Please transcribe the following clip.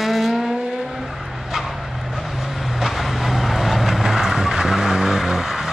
(no speech)